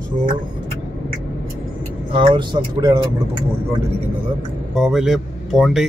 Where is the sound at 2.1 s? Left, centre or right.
Right.